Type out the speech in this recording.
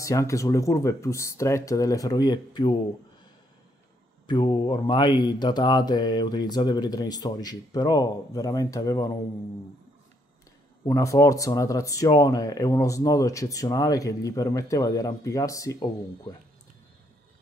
Anche sulle curve più strette delle ferrovie più ormai datate e utilizzate per i treni storici, però veramente avevano una forza, una trazione e uno snodo eccezionale che gli permetteva di arrampicarsi ovunque.